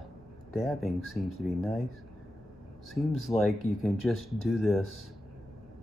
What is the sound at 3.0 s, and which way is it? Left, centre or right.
Speech, centre.